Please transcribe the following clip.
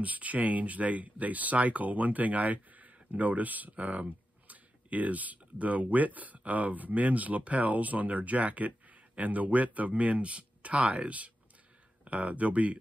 Change, they cycle. One thing I notice is the width of men's lapels on their jacket and the width of men's ties. They'll be